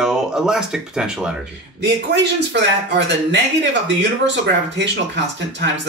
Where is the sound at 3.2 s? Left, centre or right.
Right.